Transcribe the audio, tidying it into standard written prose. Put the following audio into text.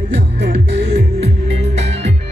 Yawˇ kawꞈ le.